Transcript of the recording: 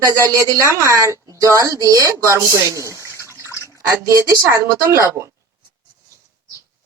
জ্বালিয়ে দিলাম আর জল দিয়ে গরম করে নিই, আর দিয়ে দিই স্বাদ মতন লবণ।